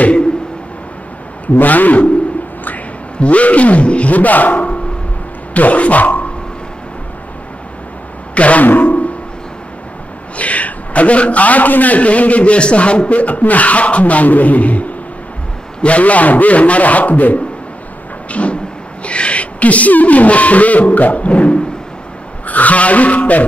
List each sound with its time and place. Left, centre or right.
1.6 s speech: left
3.2 s a sound: left
4.1 s speech: left
5.5 s speech: left
8.4 s speech: left
8.6 s music: left
10.3 s a man's voice: left
13.1 s speech: left
18.3 s a sound: left
22.5 s speech: left